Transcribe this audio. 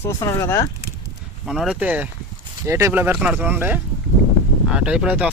చూస్తున్నారు కదా, మనోడైతే ఏ టైపులో పెడుతున్నాడు చూడండి, ఆ టైపులో అయితే.